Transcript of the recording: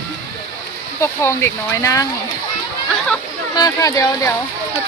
ผู้ปกครองเด็กน้อยนั่ง มาค่ะเดี๋ยวเดี๋ยว